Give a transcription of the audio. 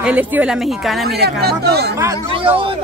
El estilo de la mexicana, mire acá.